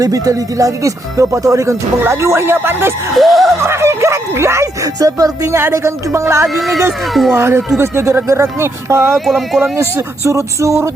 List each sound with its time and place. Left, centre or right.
0.0 s speech: right
3.2 s speech: centre
3.6 s speech: right
6.5 s speech: centre
7.3 s speech: right
9.1 s speech: centre
9.9 s speech: right